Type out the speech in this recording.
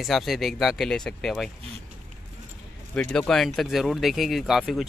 हिसाब से देख दाख के ले सकते हैं भाई। वीडियो को एंड तक ज़रूर देखें क्योंकि काफ़ी कुछ।